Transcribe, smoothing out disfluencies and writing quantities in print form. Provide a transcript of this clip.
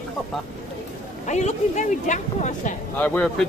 Copper. Are you looking very dapper, I said? No, we're a